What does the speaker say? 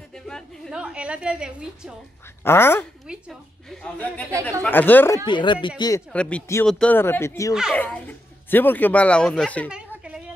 No, el otro es de Huicho. ¿Ah? Huicho. Entonces repitió todo, repitió. Sí, porque mala onda, sí. Me dijo que le diera.